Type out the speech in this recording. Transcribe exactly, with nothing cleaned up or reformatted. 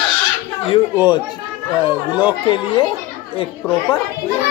You वो vlog के लिए एक प्रॉपर।